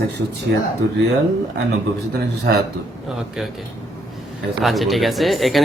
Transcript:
176 Real আর 90 পয়সা, 177। ওকে ওকে, আচ্ছা ঠিক আছে। এখানে।